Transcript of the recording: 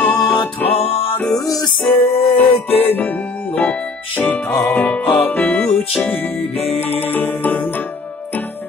渡る世間の舌打ちに。